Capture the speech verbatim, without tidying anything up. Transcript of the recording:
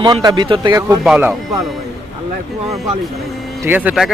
মনটা ভিতর থেকে খুব ভালো। ভালো ভাই, আল্লাহ খুব আমার ভালোই। ঠিক আছে, টাকা।